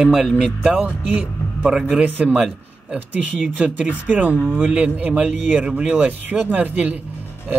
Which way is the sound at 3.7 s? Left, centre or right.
Right.